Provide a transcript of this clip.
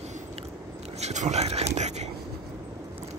Ik zit volledig in dekking.